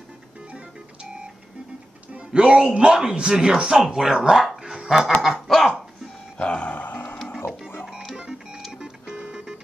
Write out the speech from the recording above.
Your old money's in here somewhere, right? Oh, well.